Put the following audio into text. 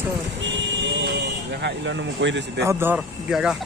ଦେଖା, ଇଲନୁ ମୁଁ କହିଦେସି ଦେ। ହଁ, ଧର, ଗେଗା।